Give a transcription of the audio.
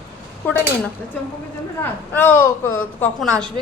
পুরোটা নিয়ে নাও। ও কখন আসবে?